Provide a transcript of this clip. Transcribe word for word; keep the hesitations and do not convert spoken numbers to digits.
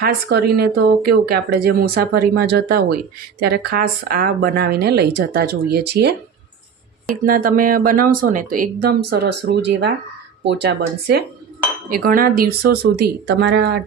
ખાસ કરીને તો કેવું કે આપણે જે મુસાફરીમાં જતા હોય ત્યારે ખાસ આ બનાવીને લઈ જતા જોઈએ છીએ. આ રીતના તમે બનાવશો ને તો એકદમ સરસ રૂ જેવા પોચા બનશે. એ ઘણા દિવસો સુધી તમારા.